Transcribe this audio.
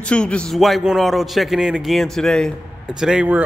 YouTube, this is White One Auto checking in again today. And today we're